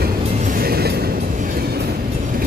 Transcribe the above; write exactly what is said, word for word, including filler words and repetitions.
(no speech)